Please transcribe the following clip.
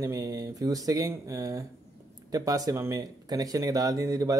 මේ ෆියුස් එකෙන් ඊට පස්සේ මම මේ කනෙක්ෂන් එක දාලා තියෙන විදිහට.